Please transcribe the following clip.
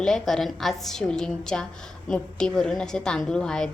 आहे, कारण आज शिवलिंगच्या मुठ्ठी भरून असे तांदूळ व्हायचे.